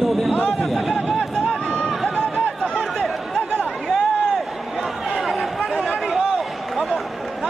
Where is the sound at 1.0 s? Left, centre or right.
Centre.